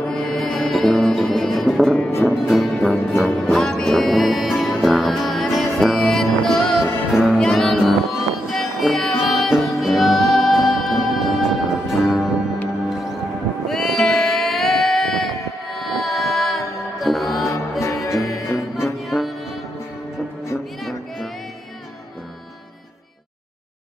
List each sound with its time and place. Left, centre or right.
0.1 s music: centre
13.7 s a sound: centre
15.4 s music: centre
17.5 s music: left
19.0 s music: centre